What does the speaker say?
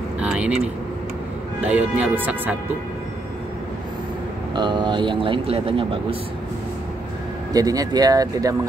Nah, ini nih diode-nya rusak satu. Yang lain kelihatannya bagus. Jadinya dia tidak.